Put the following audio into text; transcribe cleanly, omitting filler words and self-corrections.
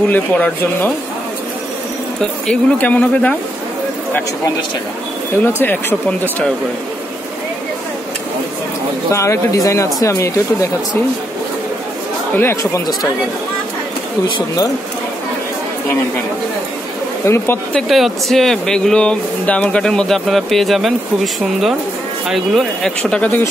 স্কুলে পড়ার জন্য। তো এগুলো কেমন হবে দাম? 150 টাকা। এগুলো হচ্ছে 150 টাকা করে। তো আর একটা ডিজাইন আছে, আমি এটা একটু দেখাচ্ছি। এগুলো 150 টাকা করে, খুবই সুন্দর। এগুলো প্রত্যেকটাই হচ্ছে, এগুলো ডায়মন্ড কাটের মধ্যে আপনারা পেয়ে যাবেন, খুবই সুন্দর। আর এগুলো 100 টাকা থেকে।